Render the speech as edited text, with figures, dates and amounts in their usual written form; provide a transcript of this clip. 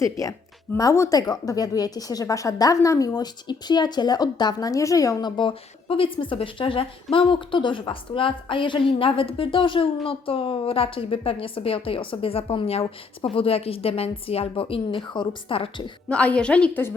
Typie. Mało tego, dowiadujecie się, że wasza dawna miłość i przyjaciele od dawna nie żyją, no bo powiedzmy sobie szczerze, mało kto dożywa 100 lat, a jeżeli nawet by dożył, no to raczej by pewnie sobie o tej osobie zapomniał z powodu jakiejś demencji albo innych chorób starczych. No a jeżeli ktoś by